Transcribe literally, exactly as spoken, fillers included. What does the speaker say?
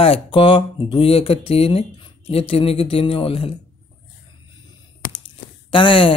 ଏକ, ଦୁଇ ଏକ ତିନି, ଇଏ ତିନି କି ତିନି ଓହ୍ଲେଇଲେ। ତାହେଲେ।